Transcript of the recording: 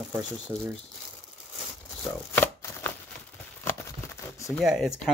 Enforcer scissors. So yeah, it's kind